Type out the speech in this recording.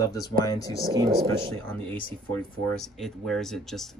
Love this YN2 scheme, especially on the AC44s. It wears it just